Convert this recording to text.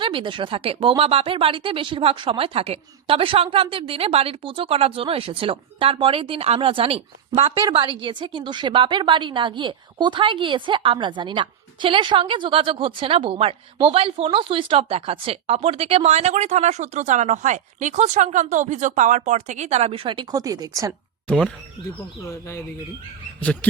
বিদেশে থাকে। বৌমা বাপের বাড়িতে বেশিরভাগ সময় থাকে। তবে সংক্রান্তির দিনে বাড়ির পুজো করার জন্য এসেছিল। তারপরের দিন আমরা জানি বাপের বাড়ি গিয়েছে, কিন্তু সে বাপের বাড়ি না গিয়ে কোথায় গিয়েছে আমরা জানি না। ছেলের সঙ্গে যোগাযোগ হচ্ছে না বৌমার, মোবাইল ফোনও সুইচ অফ দেখাচ্ছে। অপরদিকে ময়নাগুড়ি থানার সূত্র জানানো হয়, নিখোঁজ সংক্রান্ত অভিযোগ পাওয়ার পর থেকেই তারা বিষয়টি খতিয়ে দেখছেন। তোমার? দীপঙ্কর রায় অধিকারী। আচ্ছা।